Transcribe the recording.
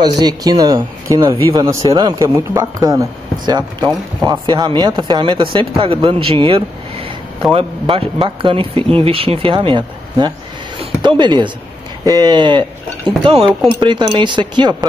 Fazer aqui na Viva, na cerâmica, é muito bacana, certo? Então, a ferramenta sempre está dando dinheiro, então é bacana investir em ferramenta, né? Então, beleza. Então eu comprei também isso aqui, ó, para